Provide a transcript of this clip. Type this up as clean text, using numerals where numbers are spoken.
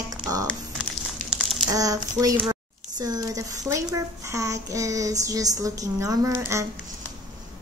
Of flavor. So the flavor pack is just looking normal, and